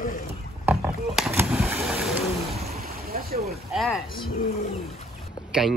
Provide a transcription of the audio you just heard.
That shit was ass. Gang.